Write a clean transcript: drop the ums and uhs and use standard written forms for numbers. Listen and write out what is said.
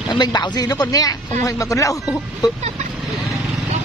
Mình bảo gì nó còn nghe, không mà còn lâu.